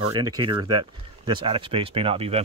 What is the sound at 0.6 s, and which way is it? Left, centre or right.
Speech, right.